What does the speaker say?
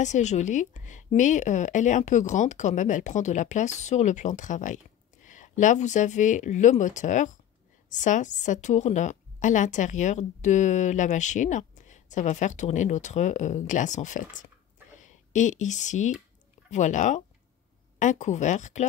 Assez jolie, mais elle est un peu grande quand même, elle prend de la place sur le plan de travail. Là, vous avez le moteur. Ça tourne à l'intérieur de la machine. Ça va faire tourner notre glace en fait. Et ici, voilà un couvercle.